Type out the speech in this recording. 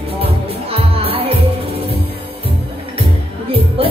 Hỏi ai? Nhìn.